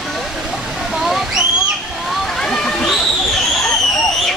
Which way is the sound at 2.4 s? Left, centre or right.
Centre.